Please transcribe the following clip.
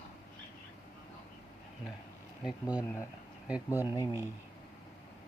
นะเลขเบิ้ลนะเลขเบิ้ลไม่มี